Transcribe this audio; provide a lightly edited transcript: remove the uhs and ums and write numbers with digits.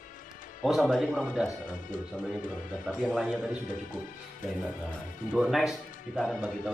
Oh, sambalnya kurang pedas. Nah, betul, sambalnya kurang pedas. Tapi yang lainnya tadi sudah cukup, sudah enak. Nah, untuk next kita akan bagi tahu.